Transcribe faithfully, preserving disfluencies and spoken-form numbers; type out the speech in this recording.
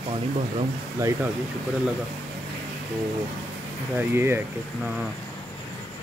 पानी भर रहा हूँ, लाइट आ गई, शुक्र अल्लाह का। तो मेरा ये है कि अपना।